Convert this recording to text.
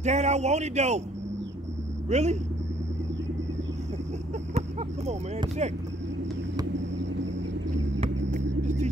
Dad, I want it though. Really? Come on, man, check.